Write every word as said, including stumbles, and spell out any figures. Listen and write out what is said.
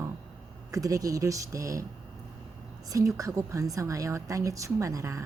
그들에게 이르시되 생육하고 번성하여 땅에 충만하라.